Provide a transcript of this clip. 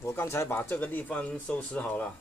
我刚才把这个地方收拾好了。